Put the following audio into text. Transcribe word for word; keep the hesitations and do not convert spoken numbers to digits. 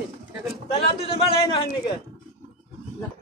তাহলে আর দুজন বাড়াই না হেন।